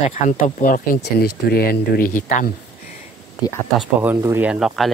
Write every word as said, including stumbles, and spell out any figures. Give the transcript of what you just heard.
Second top working jenis durian duri hitam di atas pohon durian lokal.